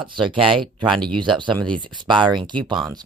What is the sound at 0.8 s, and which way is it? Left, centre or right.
Speech, centre.